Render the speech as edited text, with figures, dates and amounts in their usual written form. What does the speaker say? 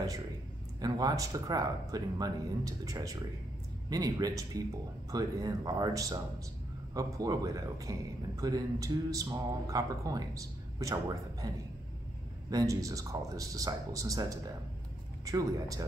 Treasury and watched the crowd putting money into the treasury. Many rich people put in large sums. A poor widow came and put in 2 small copper coins, which are worth a penny. Then Jesus called his disciples and said to them, "Truly I tell